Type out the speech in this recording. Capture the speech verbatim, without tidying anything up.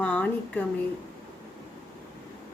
மாணிக்கமே.